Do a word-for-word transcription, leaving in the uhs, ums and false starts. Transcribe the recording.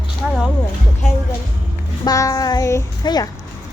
มาแล้วเหนื่อยจบแค่นี้กัน บายเฮ้ยอะ